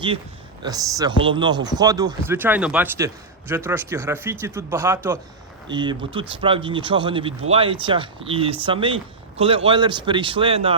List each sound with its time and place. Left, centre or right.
0.6 s speech: centre